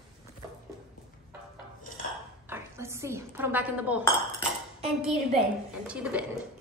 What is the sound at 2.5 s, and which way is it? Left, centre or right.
Speech, centre.